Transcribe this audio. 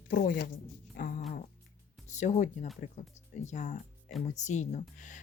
Прояви. Сьогодні, наприклад, я емоційно.